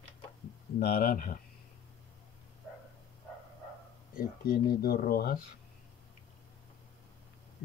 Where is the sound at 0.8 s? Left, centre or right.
Left.